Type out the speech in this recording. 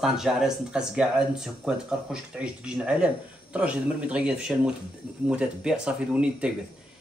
Jar-asent, qa sgaɛadent, shekkant, qa rexxu cek tɛiced deg ijj n lɛalam. Trajid melmi d ɣa yadef ca lmutatebbiɛ, ṣafi d wenni d taged.